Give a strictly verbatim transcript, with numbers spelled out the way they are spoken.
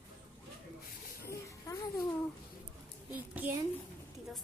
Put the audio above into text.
Raro. ¿Y quién tiró?